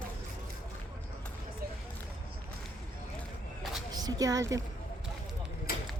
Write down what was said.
İşte geldim.